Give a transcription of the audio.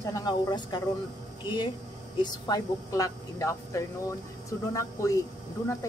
Sa nga oras karon ki is 5 o'clock in the afternoon. So doon na.